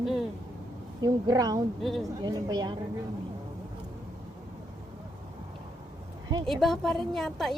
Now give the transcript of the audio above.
Yung ground, yun ang bayaran namin. Ay, Iba pa rin yata.